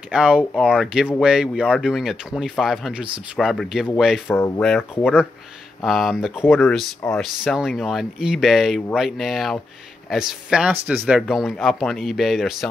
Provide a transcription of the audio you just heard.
Out our giveaway. We are doing a 2,500 subscriber giveaway for a rare quarter. The quarters are selling on eBay right now as fast as they're going up on eBay. They're selling.